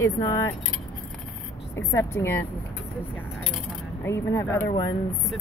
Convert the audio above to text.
Is not accepting it. I even have other ones.